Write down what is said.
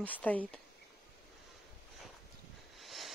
Стоит.